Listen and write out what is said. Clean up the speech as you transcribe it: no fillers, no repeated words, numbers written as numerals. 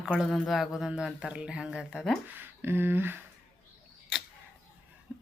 ಅನ್ಕೊಳ್ಳೋದೊಂದು ಆಗೋದೊಂದು ಅಂತಾರಲ್ಲ, ಹಂಗಾಗ್ತದ.